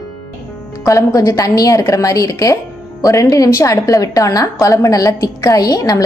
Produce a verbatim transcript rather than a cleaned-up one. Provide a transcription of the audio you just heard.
குழம்பு கொஞ்சம் தண்ணியாக இருக்கிற மாதிரி இருக்குது. ஒரு ரெண்டு நிமிஷம் அடுப்பில் விட்டோம்னா குழம்பு நல்லா திக்காகி நம்மளுக்கு.